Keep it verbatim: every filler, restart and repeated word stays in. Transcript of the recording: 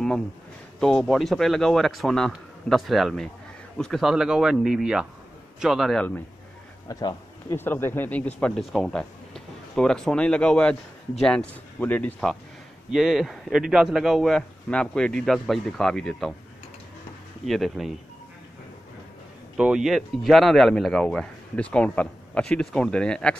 तो body spray लगा हुआ है रेक्सोना दस रियाल में, उसके साथ लगा हुआ है निविया चौदह रियाल में। अच्छा, इस तरफ देख लेते हैं किस पर डिस्काउंट है। तो रेक्सोना ही लगा हुआ है जेंट्स, वो लेडीज़ था। ये एडिडास लगा हुआ है, मैं आपको एडिडास भाई दिखा भी देता हूँ, ये देख लें। तो ये ग्यारह रियाल में लगा हुआ है डिस्काउंट पर, अच्छी डिस्काउंट दे रहे हैं। एक्स।